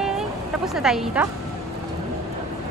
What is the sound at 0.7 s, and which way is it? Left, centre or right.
Speech, centre.